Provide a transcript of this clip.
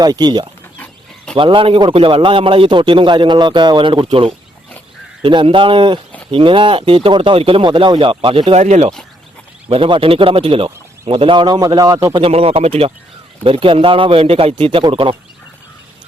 കഴിക്കില്ല. വെള്ളമാണെങ്കിൽ കൊടുക്കില്ല. വെള്ളം നമ്മളെ ഈ തോട്ടിന്നും കാര്യങ്ങളിലൊക്കെ ഓനോട് കുടിച്ചോളൂ. പിന്നെ എന്താണ് ഇങ്ങനെ തീറ്റ കൊടുത്താൽ ഒരിക്കലും മുതലാവില്ല. പറഞ്ഞിട്ട് കാര്യമില്ലല്ലോ. ഇവരെ പട്ടിണിക്കിടാൻ പറ്റില്ലല്ലോ. മുതലാവണോ മുതലാവാത്തപ്പം നമ്മൾ നോക്കാൻ പറ്റില്ല. ഇവർക്ക് എന്താണോ വേണ്ടി കൈത്തീറ്റ കൊടുക്കണം.